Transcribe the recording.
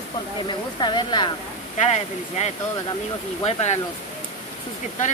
Porque me gusta ver la cara de felicidad de todos, ¿verdad, amigos? Igual para los suscriptores.